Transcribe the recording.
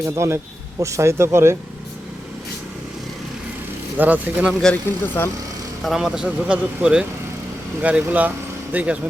কিন্তু অনেক উৎসাহিত করে। যারা সেকেন্ড হ্যান্ড গাড়ি কিনতে চান, তারা আমাদের সাথে যোগাযোগ করে গাড়িগুলা দেখে শুনে।